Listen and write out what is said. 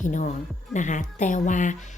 พี่น้องนะคะ แต่ว่า